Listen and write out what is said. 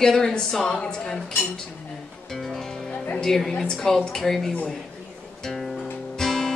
Together in song, it's kind of cute and endearing. It's called Carry Me Away.